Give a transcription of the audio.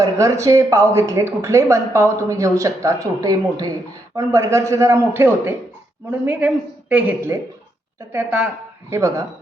बर्गरचे पाव घेतलेत, कुठलेही बंद पाव तुम्ही घेऊ शकता, छोटे मोठे, पण बर्गरचे जरा मोठे होते म्हणून मी ते घेतले. तर ते आता हे बघा.